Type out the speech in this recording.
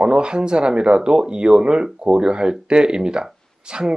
어느 한 사람이라도 이혼을 고려할 때입니다.